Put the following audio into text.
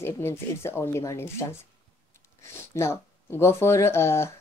It means it's an on-demand instance. Now go for